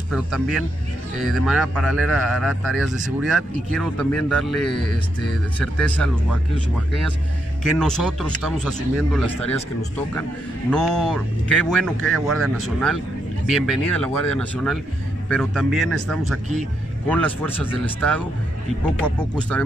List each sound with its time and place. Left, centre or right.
0.1 s a man's voice: centre
7.8 s a man's voice: centre
10.7 s a man's voice: centre